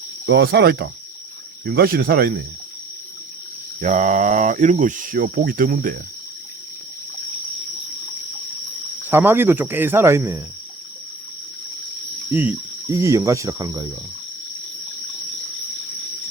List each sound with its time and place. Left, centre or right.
0.3 s speech: right
3.8 s speech: right
9.0 s speech: centre
12.3 s speech: centre